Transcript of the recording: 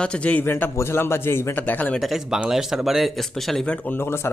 হচ্ছে যে ইভেন্টটা বোঝালাম বা যে ইভেন্টটা দেখালাম, এটা গাইস বাংলাদেশ সার্ভারের স্পেশাল ইভেন্ট, অন্য কোনো।